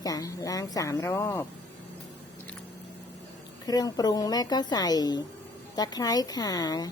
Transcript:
จ้ะล้าง3 รอบ เครื่องปรุงแม่ก็ใส่ ตะไคร้ข่า